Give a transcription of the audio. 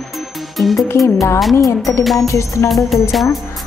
ఇంతకీ నాని ఎంత డిమాండ్ చేస్తున్నాడో తెలుసా?